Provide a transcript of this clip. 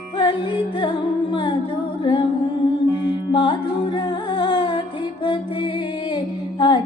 ఫలితం మధురం మధురాధిపతే.